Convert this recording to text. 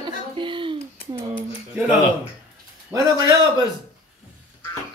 ¿Sí o no? Bueno, cuñado, pues.